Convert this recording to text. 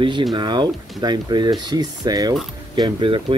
Original da empresa Xcel, que é uma empresa conhecida.